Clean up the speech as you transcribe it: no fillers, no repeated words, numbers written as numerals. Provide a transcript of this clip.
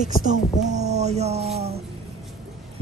Fix the wall, y'all.